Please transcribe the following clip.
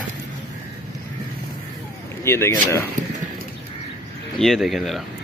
ये देखें ज़रा, ये देखें ज़रा।